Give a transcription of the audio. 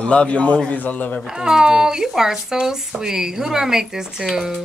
I love your movies. I love everything you do. Oh, you are so sweet. Who do I make this to?